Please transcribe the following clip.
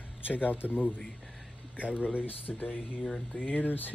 Check out the movie. Got released today here in theaters.